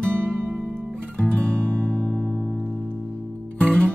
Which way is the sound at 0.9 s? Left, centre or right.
Centre.